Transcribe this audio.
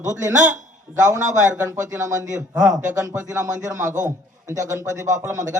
धुतली ना, गावना बाहेर गणपतीना मंदिर. त्या गणपतीना मंदिर मागव आणि त्या गणपती बापाला म्हणतात.